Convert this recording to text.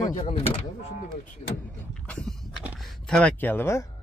Qilingan, shunda bir kishi. Tavakkal nima?